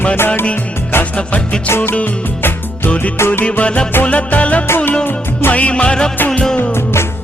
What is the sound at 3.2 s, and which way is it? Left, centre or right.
Music, left.